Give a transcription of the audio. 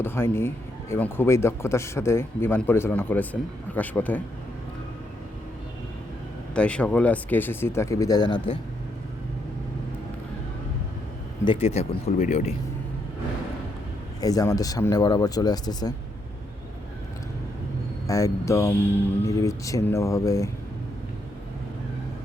হয়নি এবং খুবই দক্ষতার সাথে বিমান পরিচালনা করেছেন আকাশপথে। তাই সকলে আজকে এসেছি তাকে বিদায় জানাতে। দেখতে থাকুন ফুল ভিডিওটি। এই যে আমাদের সামনে বরাবর চলে আসতেছে, একদম নিরবিচ্ছিন্নভাবে।